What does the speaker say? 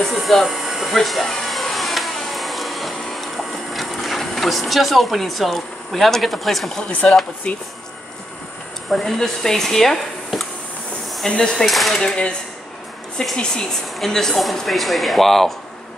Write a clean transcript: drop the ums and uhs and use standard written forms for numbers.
This is the bridge deck. Was just opening, so we haven't got the place completely set up with seats. But in this space here, there is 60 seats in this open space right here. Wow.